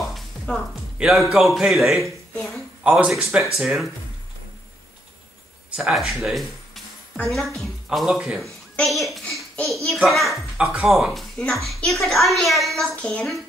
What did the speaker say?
What? You know Gold Peely? Yeah. I was expecting to actually unlock him. Unlock him. But you cannot. I can't. No, you could only unlock him.